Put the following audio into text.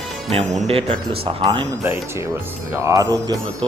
మేము ఉండేటట్లు సహాయం దయచేయవలసిందిగా, ఆరోగ్యములతో.